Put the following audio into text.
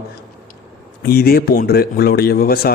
இதே போன்று உங்களுடைய விவசாய